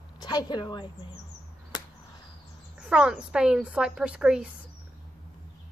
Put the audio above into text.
Take it away, Mia. France, Spain, Cyprus, Greece.